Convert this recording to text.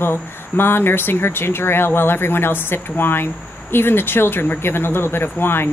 Ma nursing her ginger ale while everyone else sipped wine. Even the children were given a little bit of wine.